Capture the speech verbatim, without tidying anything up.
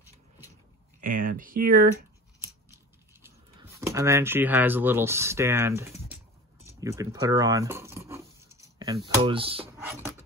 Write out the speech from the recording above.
And here. And then she has a little stand you can put her on and pose.